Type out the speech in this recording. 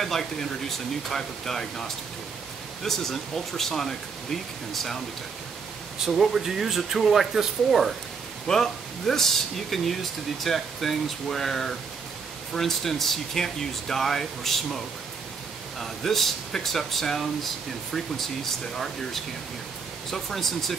I'd like to introduce a new type of diagnostic tool. This is an ultrasonic leak and sound detector. So what would you use a tool like this for? Well, this you can use to detect things where, for instance, you can't use dye or smoke. This picks up sounds in frequencies that our ears can't hear. So for instance, if